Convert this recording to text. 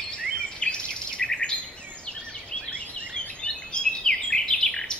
(no speech)